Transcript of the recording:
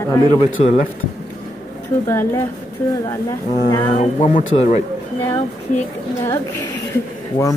A little bit to the left. To the left, to the left. Now. One more to the right. Now kick, now kick. One.